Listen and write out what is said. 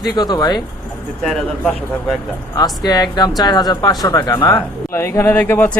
কত ভাই? আজকে 4500 থাকবে একদম। আজকে একদম 4500 টাকা না? এখানে দেখতে পাচ্ছি।